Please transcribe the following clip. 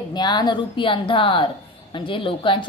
ज्ञानरूपी अंधार, म्हणजे लोकांच्या.